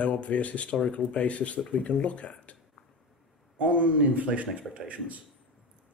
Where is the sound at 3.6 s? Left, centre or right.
Right.